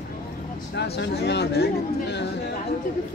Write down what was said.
Daar zijn de zwanen, hè?